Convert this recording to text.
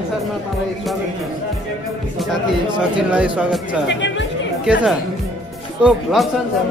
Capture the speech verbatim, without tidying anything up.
संसारमा तपाईँलाई स्वागत छ। साथी सचिनलाई स्वागत छ। के छ? ओ भ्लग संसारमा।